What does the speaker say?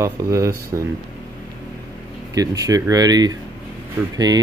Off of this and getting shit ready for paint.